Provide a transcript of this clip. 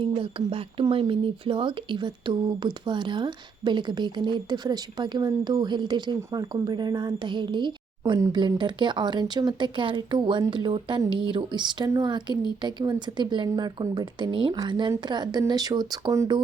Welcome back to my mini vlog. ಇವತ್ತು ಬುಧವಾರ. ಬೆಳಗ್ಗೆ ಬೇಗನೆ ಎದ್ದು ಫ್ರೆಶ್ ಅಪ್ ಆಗಿ ಒಂದು ಹೆಲ್ದಿ ಡ್ರಿಂಕ್ ಮಾಡ್ಕೊಂಡ್ಬಿಡೋಣ ಅಂತ ಹೇಳಿ ಒಂದು ಬ್ಲೆಂಡರ್ಗೆ ಆರೆಂಜು ಮತ್ತು ಕ್ಯಾರೆಟು, ಒಂದು ಲೋಟ ನೀರು ಇಷ್ಟನ್ನು ಹಾಕಿ ನೀಟಾಗಿ ಒಂದು ಸತಿ ಬ್ಲೆಂಡ್ ಮಾಡ್ಕೊಂಡು ಬಿಡ್ತೀನಿ. ಆನಂತರ ಅದನ್ನು ಶೋಧಿಸ್ಕೊಂಡು.